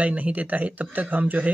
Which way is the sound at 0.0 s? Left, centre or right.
Right.